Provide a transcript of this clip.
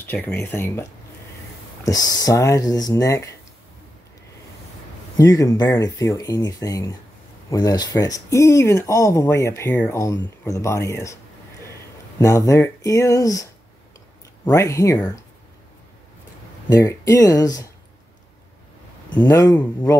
Check or anything, but the size of this neck, you can barely feel anything with those frets, even all the way up here on where the body is. Now there is, right here, there is no roll.